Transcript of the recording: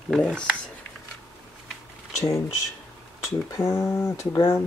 Let's change 2 pound, 2 grams.